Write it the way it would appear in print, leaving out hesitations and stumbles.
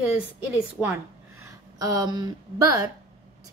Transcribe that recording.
Because it is one. But.